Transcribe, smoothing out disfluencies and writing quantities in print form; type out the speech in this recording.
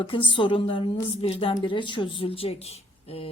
Bakın sorunlarınız birdenbire çözülecek.